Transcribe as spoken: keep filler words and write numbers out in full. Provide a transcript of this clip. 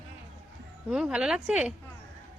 হুম, ভালো লাগছে।